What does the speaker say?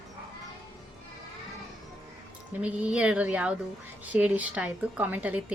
ನಿಮಗೆ ಈ ಎರಡರಲ್ಲಿ ಯಾವುದು ಶೇಡ್ ಇಷ್ಟ ಆಯಿತು ಕಾಮೆಂಟಲ್ಲಿ.